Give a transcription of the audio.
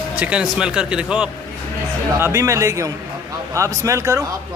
Chicken smell करके दिखाओ आप। अभी मैं ले गया हूँ, आप स्मेल करो।